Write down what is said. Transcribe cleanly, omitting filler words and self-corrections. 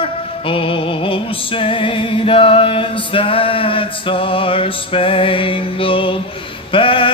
Oh, say does that star-spangled banner.